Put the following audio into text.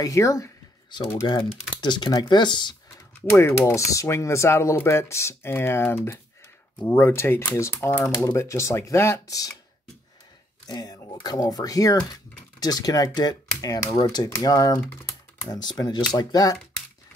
Here. So we'll go ahead and disconnect this. We will swing this out a little bit and rotate his arm a little bit just like that. And we'll come over here, disconnect it, and rotate the arm and spin it just like that.